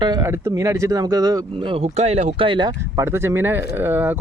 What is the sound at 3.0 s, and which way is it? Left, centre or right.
Speech, right.